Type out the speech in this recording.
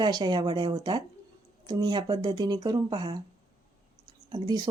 अशा ह्या वड्या होतात. तुम्ही ह्या पद्धतीने करून पहा, अगदी.